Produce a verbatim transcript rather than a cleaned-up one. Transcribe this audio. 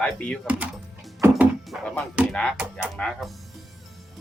ลายปีอยู่ครับ กระมังตัวนี้นะอย่างนะครับ